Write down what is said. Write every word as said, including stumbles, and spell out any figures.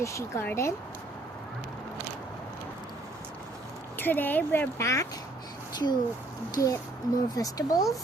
Garden. Today we're back to get more vegetables.